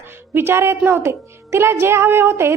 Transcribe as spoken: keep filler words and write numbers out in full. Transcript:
विचार येत नव्हते. तिला जे हवे होते.